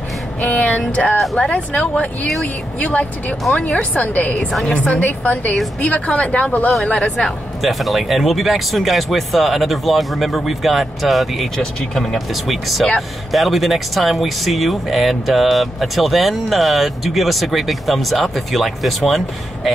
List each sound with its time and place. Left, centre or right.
0.4 s music: left
1.5 s speech: left
3.5 s speech: left
3.9 s speech: left
6.9 s speech: left
7.6 s speech: centre
12.4 s speech: centre